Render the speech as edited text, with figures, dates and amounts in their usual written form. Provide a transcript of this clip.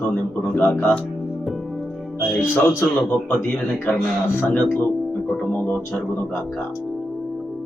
నింపును గాక. ఈ సంవత్సరంలో గొప్ప దీవెనకరమైన సంగతులు మీ కుటుంబంలో జరుగును గాక.